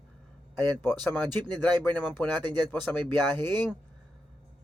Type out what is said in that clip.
Ayan po, sa mga jeepney driver naman po natin dyan po sa may biyaheng.